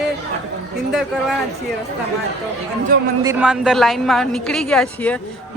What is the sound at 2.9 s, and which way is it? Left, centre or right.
Speech, right.